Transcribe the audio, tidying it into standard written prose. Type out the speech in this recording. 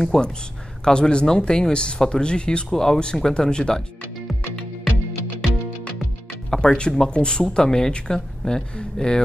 Anos. Caso eles não tenham esses fatores de risco, aos 50 anos de idade. A partir de uma consulta médica, né,